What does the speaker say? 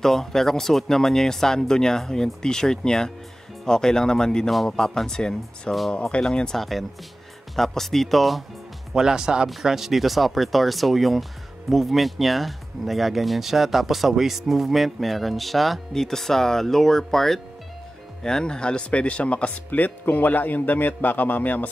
Pero kung suot naman niya yung sando niya, yung t-shirt niya, okay lang naman, di naman mapapansin. So, okay lang yun sa akin. Tapos dito, wala sa ab crunch dito sa upper torso yung movement niya. Nagaganyan siya. Tapos sa waist movement, meron siya. Dito sa lower part, ayan, halos pwede siya makasplit. Kung wala yung damit, baka mamaya mas